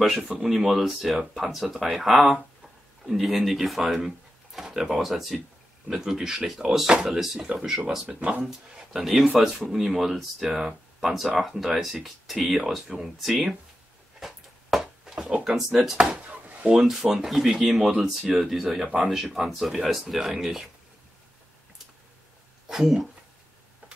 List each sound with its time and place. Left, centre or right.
0.0 s speech: centre
8.2 s speech: right
8.5 s speech: centre
14.2 s a sound: centre
15.5 s speech: centre
16.3 s chopping: right
16.7 s speech: centre
22.7 s speech: centre